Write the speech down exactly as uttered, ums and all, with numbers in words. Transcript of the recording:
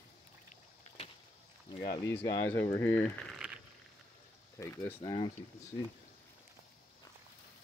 We got these guys over here. Take this down so you can see.